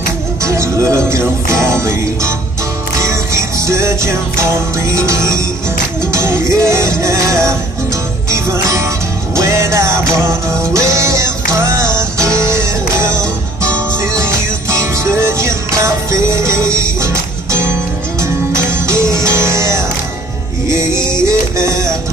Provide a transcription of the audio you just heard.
Looking for me. You keep searching for me. Yeah. Even when I run away from you, still you keep searching my face. Yeah. Yeah.